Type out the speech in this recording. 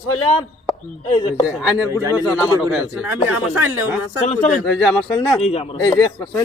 ছইলাম এই যে। এই যে আইনের গুটি বাঁচান আমার আছে। আমি আমার চাইলে না। চলেন, চলেন। এই যে আমার চাল না। এই যে আমার। এই যে একটা চাল।